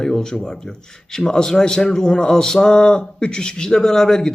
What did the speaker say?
Yolcu var diyor. Şimdi Azrail senin ruhunu alsa 300 kişi de beraber gider.